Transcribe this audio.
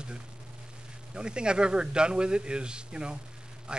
it. The only thing I've ever done with it is, you know, I